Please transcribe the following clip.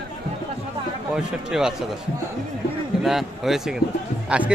65 বাচ্চা দর্শক না হয়েছে কিন্তু আজকে।